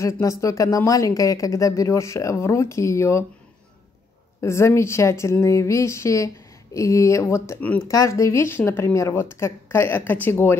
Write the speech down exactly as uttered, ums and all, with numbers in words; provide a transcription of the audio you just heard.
Настолько она маленькая, когда берешь в руки ее. Замечательные вещи. И вот каждая вещь, например, вот как категория.